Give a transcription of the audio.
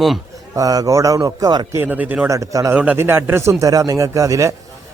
ഗോഡൗണും ഒക്കെ വർക്ക് ചെയ്യുന്നത് ഇതിനോടടുത്താണ്. അതുകൊണ്ട് അതിന്റെ അഡ്രസ്സും തരാം നിങ്ങൾക്ക്. അതിലെ.